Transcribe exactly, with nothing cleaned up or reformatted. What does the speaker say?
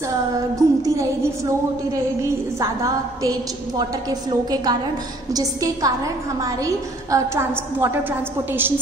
घूमती रहेगी, फ्लो होती रहेगी ज़्यादा तेज वाटर के फ्लो के कारण, जिसके कारण हमारी trans water transportation.